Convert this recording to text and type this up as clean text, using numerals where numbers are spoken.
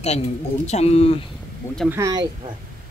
Cành 400 420 rồi.